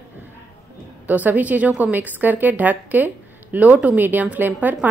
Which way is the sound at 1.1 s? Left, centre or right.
Right.